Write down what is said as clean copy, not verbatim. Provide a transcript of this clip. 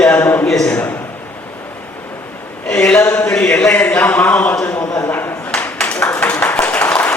யாருன்னா ஒன்றிய செயலாளர். எல்லாருக்கும் தெரியும், எல்லாம் என் மாமா மச்சான் தான்.